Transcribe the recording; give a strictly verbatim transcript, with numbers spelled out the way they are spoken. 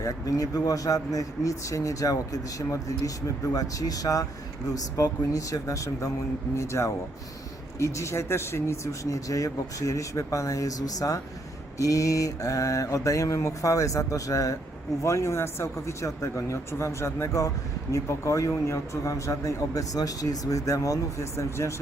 Jakby nie było żadnych, nic się nie działo. Kiedy się modliliśmy, była cisza, był spokój, nic się w naszym domu nie działo. I dzisiaj też się nic już nie dzieje, bo przyjęliśmy Pana Jezusa i e, oddajemy Mu chwałę za to, że uwolnił nas całkowicie od tego. Nie odczuwam żadnego niepokoju, nie odczuwam żadnej obecności złych demonów. Jestem wdzięczny.